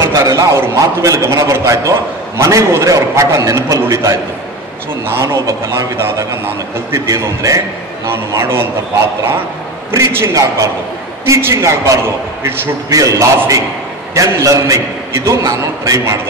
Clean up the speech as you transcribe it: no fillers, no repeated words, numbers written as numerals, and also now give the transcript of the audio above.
ಬರ್ತಾ ಇರಲಿಲ್ಲ, ಅವ್ರ ಮಾತು ಮೇಲೆ ಗಮನ ಬರ್ತಾ ಇತ್ತು. ಮನೆಗೆ ಹೋದ್ರೆ ಅವ್ರ ಪಾಠ ನೆನಪಲ್ಲಿ ಉಳಿತಾ ಇತ್ತು. ಸೊ ನಾನು ಒಬ್ಬ ಕಲಾವಿದ ಆದಾಗ ನಾನು ಕಲ್ತಿದ್ದೇನು ಅಂದರೆ, ನಾನು ಮಾಡುವಂಥ ಪಾತ್ರ ಪ್ರೀಚಿಂಗ್ ಆಗಬಾರ್ದು, ಟೀಚಿಂಗ್ ಆಗಬಾರ್ದು. It should be a laughing then learning. ಇದು ನಾನು ಟ್ರೈ ಮಾಡಿದೆ.